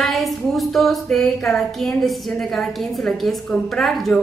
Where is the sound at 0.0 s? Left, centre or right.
Centre.